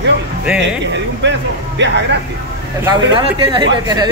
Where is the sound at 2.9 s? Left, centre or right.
Centre.